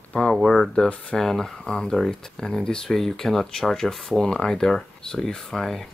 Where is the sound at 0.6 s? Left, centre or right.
Centre.